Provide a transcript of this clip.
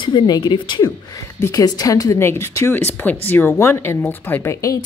To the negative 2, because 10 to the negative 2 is 0.01, and multiplied by 8